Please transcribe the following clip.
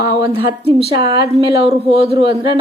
ಒಂದು 10 ನಿಮಿಷ ಆದಮೇಲೆ ಅವ್ರು ಹೋದರು ಅಂದ್ರೆ.